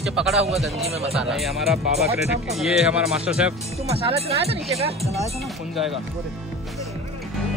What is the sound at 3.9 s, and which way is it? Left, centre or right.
Speech, centre.